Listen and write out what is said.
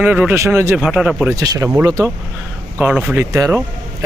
রোটেশনের যে ভাটাটা পড়েছে সেটা মূলত কর্ণফুলী 13।